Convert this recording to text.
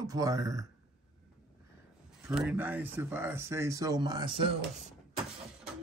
Plier. Pretty nice if I say so myself.